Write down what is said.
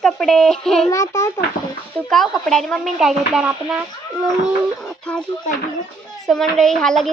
कपडे. तुका कपडे आणि मम्मीने काय घेतला आपणा? सो मंडळी, ह्या लगीन.